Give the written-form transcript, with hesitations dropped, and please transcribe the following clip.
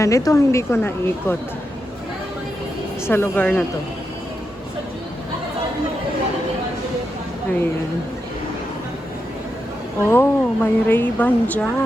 Ito hindi ko naikot sa lugar na to. Ayan. Oh, may Ray-Ban dyan.